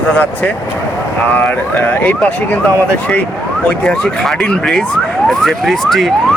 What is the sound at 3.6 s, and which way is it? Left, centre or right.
Speech, centre.